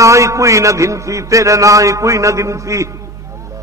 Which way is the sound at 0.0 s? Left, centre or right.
Right.